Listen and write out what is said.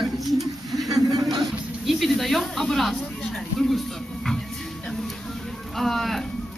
И передаем обратно, в другую сторону.